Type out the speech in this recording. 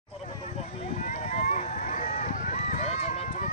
Warahmatullahi wabarakatuh. Saya Camat Curug.